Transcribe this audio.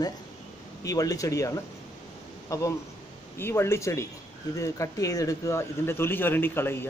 ഈ വള്ളിച്ചെടിയാണ്. അപ്പം ഈ വള്ളിച്ചെടി ഇത് കട്ട് ചെയ്തെടുക്കുക, ഇതിന്റെ തൊലി ചുരണ്ടി കളയുക.